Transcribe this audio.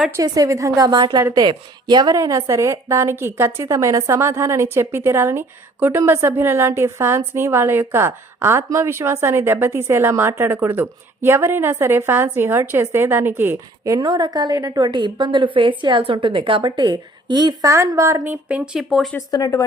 Hurt చేసే విధంగా మాట్లాడితే ఎవరైనా సరే దానికి ఖచ్చితమైన సమాధానాన్ని చెప్పి తీరాలని, కుటుంబ సభ్యుల లాంటి ఫ్యాన్స్ని వాళ్ళ యొక్క ఆత్మవిశ్వాసాన్ని దెబ్బతీసేలా మాట్లాడకూడదు. ఎవరైనా సరే ఫ్యాన్స్ని హర్ట్ చేస్తే దానికి ఎన్నో రకాలైనటువంటి ఇబ్బందులు ఫేస్ చేయాల్సి ఉంటుంది. కాబట్టి ఈ ఫ్యాన్ వార్ని పెంచి పోషిస్తున్నటువంటి